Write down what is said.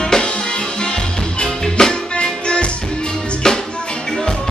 You bake the sweetest cake I know.